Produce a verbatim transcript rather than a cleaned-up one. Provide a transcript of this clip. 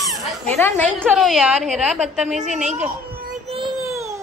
हेरा नहीं करो यार, हेरा बदतमीजी नहीं करो।